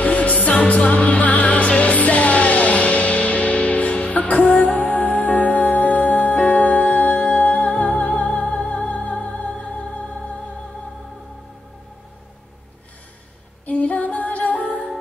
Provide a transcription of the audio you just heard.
Sans toi, moi je sais à quoi. Et la neige.